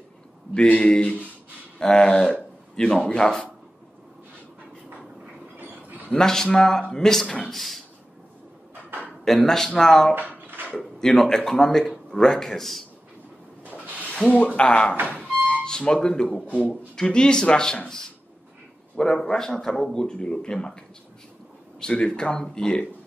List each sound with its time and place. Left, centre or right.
0.6 s speech: left
5.6 s a sound: right
6.1 s a man's voice: centre
9.2 s a man's voice: centre
10.1 s drawer open or close: right
11.0 s a man's voice: centre
14.2 s a man's voice: centre
14.6 s speech: left
15.0 s music: right
15.6 s a man's voice: centre
21.9 s speech: centre